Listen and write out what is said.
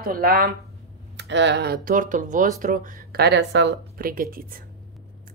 La tortul vostru care să-l pregătiți.